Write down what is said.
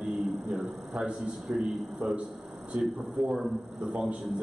The privacy security folks to perform the functions.